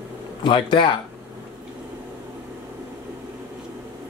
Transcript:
Like that.